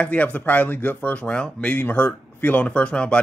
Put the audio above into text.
Actually have a surprisingly good first round. Maybe even hurt Filho in the first round, but I